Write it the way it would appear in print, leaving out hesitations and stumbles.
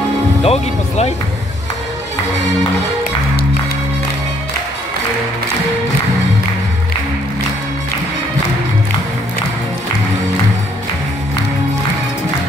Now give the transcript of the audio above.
Doggy pa slide.